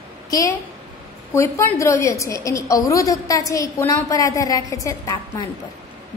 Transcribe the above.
કે કોઈ પણ દ્રવ્ય છે એની અવરોધકતા છે એ કોના ઉપર આધાર રાખે છે? તાપમાન પર.